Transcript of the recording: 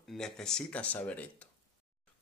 Necesitas saber esto.